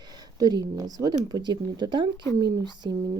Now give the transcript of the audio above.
Дорівнює. Зводимо подібні доданки, мінус 7 мінус.